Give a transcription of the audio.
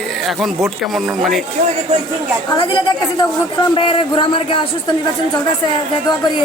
এখন ভোট কেমন মানে? আল্লাহ দিলে দেখতেছি তো কালাম ভাইয়ের ঘোড়া মার্কা সুস্থ নির্বাচন চলতেছে, যে দোয়া করি।